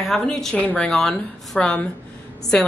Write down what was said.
I have a new chain ring on from Saint.